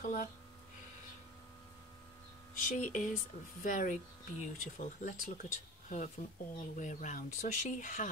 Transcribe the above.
Colour. She is very beautiful. Let's look at her from all the way around. So she